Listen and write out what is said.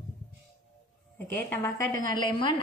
Oke, tambahkan dengan lemon.